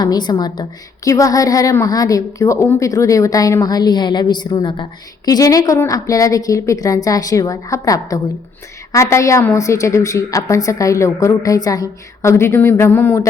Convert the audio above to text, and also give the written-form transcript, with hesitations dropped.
स्वामी समर्थ किंवा हर हर महादेव किंवा ओम पितृदेवताय नमः लिहायला विसरू नका, की जेणेकरून आपल्याला देखील पितरांचा आशीर्वाद हा प्राप्त होईल. आता या अमावस्येच्या दिवशी आपण सकाळी लवकर उठायचं आहे. अगदी तुम्ही ब्रह्ममुहूर्त.